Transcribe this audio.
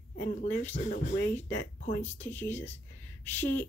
and lives in a way that points to Jesus. She